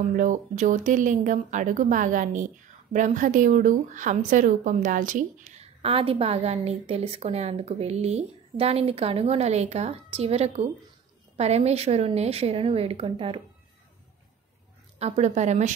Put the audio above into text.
జ్యోతిర్లింగం అడుగు భాగాన్ని బ్రహ్మదేవుడు హంసరూపం దాల్చి ఆది భాగాన్ని తెలుసుకునేందుకు వెళ్ళి దానిని కనుగొనలేక చివరకు పరమేశ్వరుణ్ణే శరణు వేడుకుంటారు. అప్పుడు.